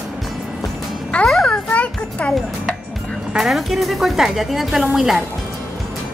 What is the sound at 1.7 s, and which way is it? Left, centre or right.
Music, centre.